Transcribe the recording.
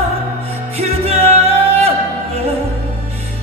그대.